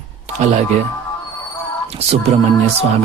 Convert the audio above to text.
అలాగే సుబ్రహ్మణ్య స్వామి.